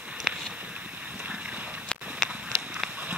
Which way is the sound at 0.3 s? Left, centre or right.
Centre.